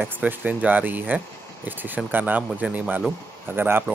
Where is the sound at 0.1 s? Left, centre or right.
Right.